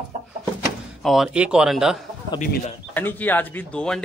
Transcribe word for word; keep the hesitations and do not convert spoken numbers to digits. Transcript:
और एक और अंडा अभी मिला है, यानी कि आज भी दो अंडे।